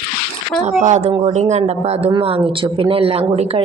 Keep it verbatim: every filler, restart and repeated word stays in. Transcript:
അപ്പോൾ അതും കൂടിയും കണ്ടപ്പോൾ അതും വാങ്ങിച്ചു. പിന്നെ എല്ലാം കൂടി.